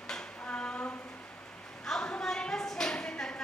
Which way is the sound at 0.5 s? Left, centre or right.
Left.